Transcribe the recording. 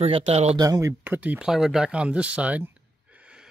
We got that all done. We put the plywood back on this side.